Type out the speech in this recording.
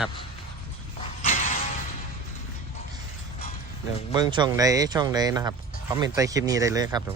ครับ อยากเบิ่งช่องใดช่องใดนะครับ คอมเมนต์ใต้คลิปนี้ได้เลยครับ